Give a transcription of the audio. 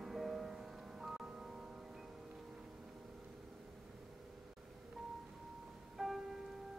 (no speech)